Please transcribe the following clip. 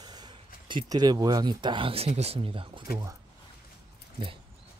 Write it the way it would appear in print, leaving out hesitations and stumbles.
뒤뜰의 모양이 딱 생겼습니다. 구도가. 네.